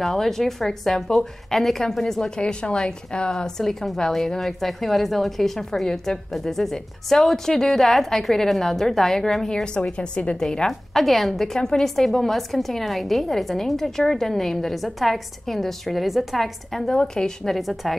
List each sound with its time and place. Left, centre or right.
0.0 s a woman's voice: centre
9.8 s a woman's voice: left
10.4 s a woman's voice: centre
17.6 s a woman's voice: centre